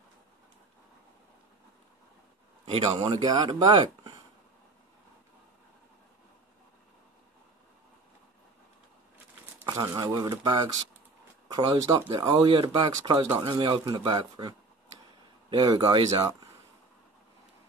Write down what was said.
He don't want to get out of the bag. I don't know whether the bag's closed up there. Oh yeah, the bag's closed up. Let me open the bag for him. There we go, he's out.